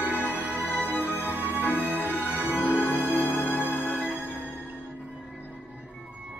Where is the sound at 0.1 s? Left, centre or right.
Left.